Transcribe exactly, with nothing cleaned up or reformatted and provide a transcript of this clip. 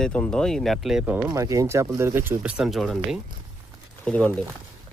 ఏదైతే ఉందో ఈ నెట్ లేపాము. మనకి ఏం చేపలు దొరికే చూపిస్తాను చూడండి. ఇదిగోండి.